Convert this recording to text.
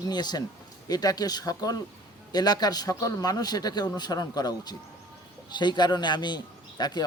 নিয়েছেন, এটাকে সকল এলাকার সকল মানুষ এটাকে অনুসরণ করা উচিত। সেই কারণে আমি তাকে।